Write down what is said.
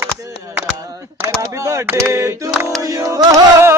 Happy birthday to you.